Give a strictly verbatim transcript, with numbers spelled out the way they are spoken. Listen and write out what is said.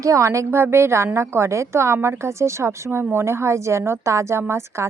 অনেকভাবেই রান্না করে, তো আমার কাছে সবসময় মনে হয় যেন তাজা মাছ।